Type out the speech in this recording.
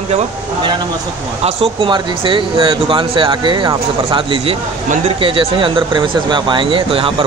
क्या हुआ? मेरा नाम अशोक कुमार। अशोक कुमार जी से दुकान से आके यहाँ से प्रसाद लीजिए। मंदिर के जैसे ही अंदर प्रेमिसेस में आप आएंगे तो यहाँ पर।